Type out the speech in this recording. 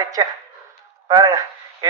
வச்சேன் பாருங்க.